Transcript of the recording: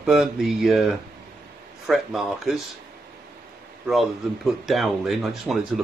Burnt the fret markers rather than put dowel in. I just wanted to look